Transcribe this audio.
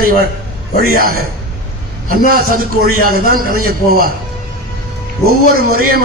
வழியாக, அண்ணா சதுக்கு வழியாக தான் கலைஞர் போவார். ஒவ்வொரு முறையும்.